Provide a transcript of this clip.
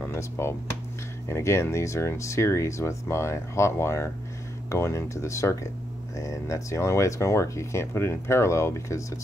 On this bulb. And again, these are in series with my Hotwire going into the circuit, and that's the only way it's going to work. You can't put it in parallel because it's